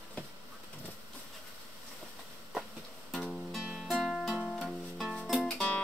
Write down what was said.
(no speech)